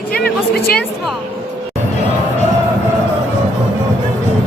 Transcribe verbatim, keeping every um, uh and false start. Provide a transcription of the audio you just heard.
Idziemy po zwycięstwo!